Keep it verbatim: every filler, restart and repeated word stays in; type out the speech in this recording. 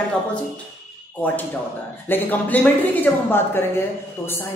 का opposite cot theta होता है। लेकिन कंप्लीमेंट्री की जब हम बात करेंगे तो साइन।